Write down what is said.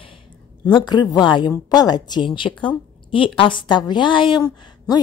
Накрываем полотенчиком и оставляем, ну,